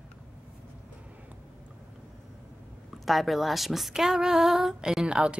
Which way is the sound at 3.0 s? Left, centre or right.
Centre.